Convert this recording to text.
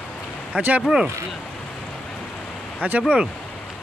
Hajar, bro. Hajar, bro.